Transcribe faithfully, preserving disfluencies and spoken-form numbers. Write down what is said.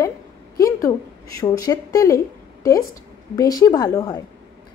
কিন্তু সর্ষের তেলেই টেস্ট বেশি ভালো হয়।